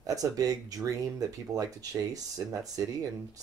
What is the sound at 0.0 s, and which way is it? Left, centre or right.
Speech, right.